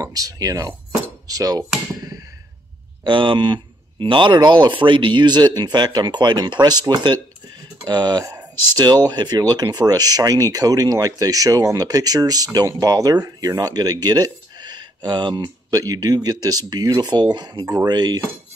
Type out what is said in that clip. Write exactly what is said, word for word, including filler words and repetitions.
You know, so um, not at all afraid to use it. In fact, I'm quite impressed with it. Uh, still, if you're looking for a shiny coating like they show on the pictures, don't bother. You're not gonna get it. Um, but you do get this beautiful gray.